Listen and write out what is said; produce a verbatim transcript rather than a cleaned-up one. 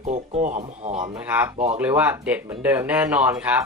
โกโก้หอมๆนะครับบอกเลยว่าเด็ดเหมือนเดิมแน่นอนครับ